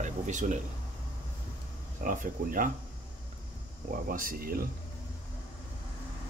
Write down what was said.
Pwofesyonèl. Sa n ap fè kounya, ou avanse l.